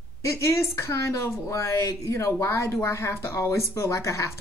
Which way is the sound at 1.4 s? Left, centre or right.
Left.